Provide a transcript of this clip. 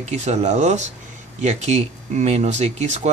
X a la 2 y aquí menos x.